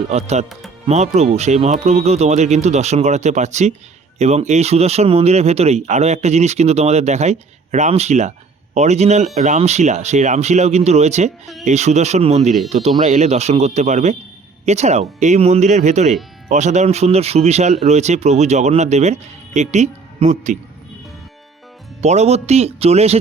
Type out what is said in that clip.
অর্থাৎ মহাপ্রভু, সেই মহাপ্রভুকেও তোমাদের কিন্তু দর্শন করাতে পারছি। এবং এই সুদর্শন মন্দিরের ভেতরেই আরও একটা জিনিস কিন্তু তোমাদের দেখাই, রামশিলা, অরিজিনাল রামশিলা, সেই রামশিলাও কিন্তু রয়েছে এই সুদর্শন মন্দিরে। তো তোমরা এলে দর্শন করতে পারবে। এছাড়াও এই মন্দিরের ভেতরে অসাধারণ সুন্দর সুবিশাল রয়েছে প্রভু জগন্নাথ দেবের একটি মূর্তি। পরবর্তী চলে এসেছি।